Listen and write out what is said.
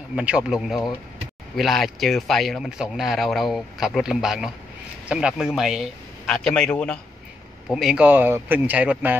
มันชอบลงเนาะ เวลาเจอไฟแล้วมันส่องหน้าเราเราขับรถลำบากเนาะสำหรับมือใหม่อาจจะไม่รู้เนาะ ผมเองก็เพิ่งใช้รถมา